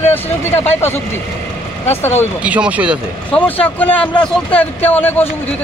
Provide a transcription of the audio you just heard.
Station থেকে bypass অব্দি রাস্তাটা হইব। কি সমস্যা হইতাছে? সমস্যা করে আমরা চলতে ফিরতে অনেক অসুবিধা।